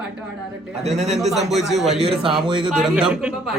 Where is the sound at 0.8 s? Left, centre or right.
Right.